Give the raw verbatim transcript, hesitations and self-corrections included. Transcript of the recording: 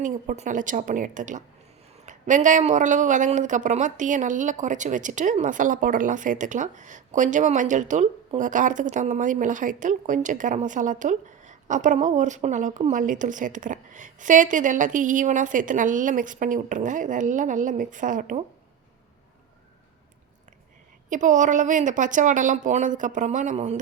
நீங்கள் போட்டு நல்லா சாப் பண்ணி எடுத்துக்கலாம். வெங்காயம் ஓரளவு வதங்கினதுக்கப்புறமா தீயை நல்லா குறைச்சி வச்சுட்டு மசாலா பவுடர்லாம் சேர்த்துக்கலாம். கொஞ்சமாக மஞ்சள் தூள், உங்கள் காரத்துக்கு தகுந்த மாதிரி மிளகாய்த்தூள், கொஞ்சம் கரம் மசாலா தூள், அப்புறமா ஒரு ஸ்பூன் அளவுக்கு மல்லித்தூள் சேர்த்துக்கிறேன். சேர்த்து இது எல்லாத்தையும் ஈவனாக சேர்த்து நல்லா மிக்ஸ் பண்ணி விட்ருங்க. இதெல்லாம் நல்லா மிக்ஸ் ஆகட்டும். இப்போ ஓரளவு இந்த பச்சை வாடெல்லாம் போனதுக்கப்புறமா நம்ம வந்து.